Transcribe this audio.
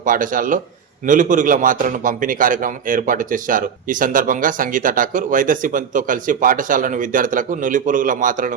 పాఠశాలలో నులిపురుగుల మాత్రలను పంపిణీ కార్యక్రమం ఏర్పాటు చేశారు. ఈ సందర్భంగా సంగీత ఠాకూర్ వైద్య సిబ్బందితో కలిసి పాఠశాలను విద్యార్థులకు నులిపురుగుల మాత్రలను